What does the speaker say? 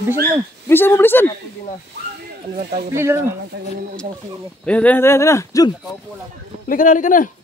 Bilisan mo. Bilisan mo, bilisan. Ano lang tayo? Ano lang tayo nanonood ng sine. Tayo, tayo, tayo, tayo. Jun. Halika na, halika na.